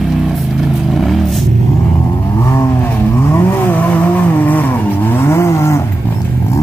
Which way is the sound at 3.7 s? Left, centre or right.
Left.